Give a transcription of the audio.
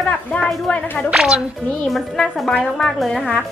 ระดับได้ด้วยนะคะ ทุกคนนี่มันนั่งสบายมากๆเลยนะคะ